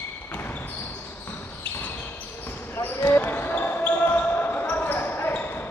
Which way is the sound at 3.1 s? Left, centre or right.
Left.